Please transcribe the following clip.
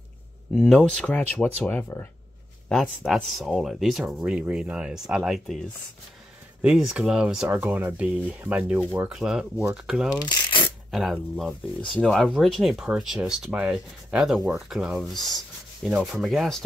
No scratch whatsoever. That's solid. These are really, really nice. I like these. These gloves are going to be my new work gloves, and I love these. You know, I originally purchased my other work gloves, you know, from a gas